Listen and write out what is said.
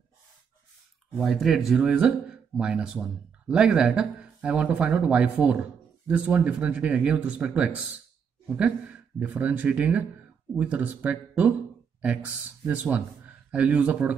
Y3 at 0 is minus 1. Like that, I want to find out y4. This one differentiating again with respect to x. Okay, differentiating with respect to x. This one I will use the product.